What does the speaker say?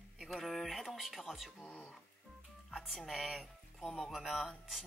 이거를 해동시켜가지고 아침에 구워 먹으면.